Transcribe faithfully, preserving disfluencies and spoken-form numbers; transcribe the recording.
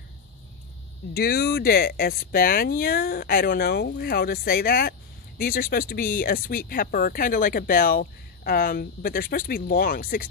Doux de España. I don't know how to say that. These are supposed to be a sweet pepper, kind of like a bell, um, but they're supposed to be long, six.